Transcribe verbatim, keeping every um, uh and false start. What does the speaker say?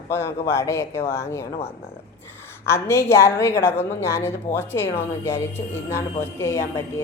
അപ്പോൾ നമുക്ക് വടയൊക്കെ വാങ്ങിയാണ് വന്നത്. അന്നേ ഗ്യാലറി കിടക്കുന്നു. ഞാനിത് പോസ്റ്റ് ചെയ്യണമെന്ന് വിചാരിച്ചു. ഇന്നാണ് പോസ്റ്റ് ചെയ്യാൻ പറ്റിയത്.